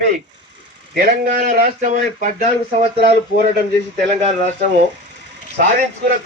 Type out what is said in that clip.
తెలంగాణ రాష్ట్రం 14 సంవత్సరాలు పోరాటం చేసి తెలంగాణ రాష్ట్రము సాధించుకున్న.